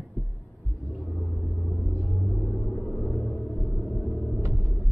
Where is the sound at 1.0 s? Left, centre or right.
Centre.